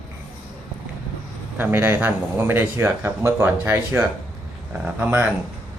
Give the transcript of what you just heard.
ถ้าไม่ได้ท่านผมก็ไม่ได้เชือกครับ เมื่อก่อนใช้เชือก ผ้าม่าน